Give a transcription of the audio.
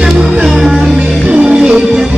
น้ำตาไม่ค่อยจะ